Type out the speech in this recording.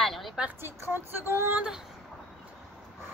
Allez, on est parti, 30 secondes.